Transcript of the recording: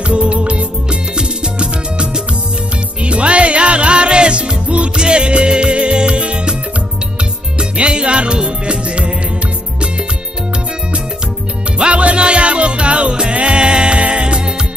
Ẹdo. Iwa eya gha rre sukuru tie ebe, irẹn i gha rre odẹdẹ. Wa wẹ ne ọ ya vbe okaro hẹ,